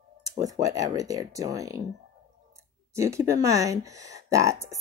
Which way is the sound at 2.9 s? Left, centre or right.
Centre.